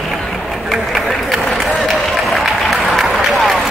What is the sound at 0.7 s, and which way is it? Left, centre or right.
Run, centre.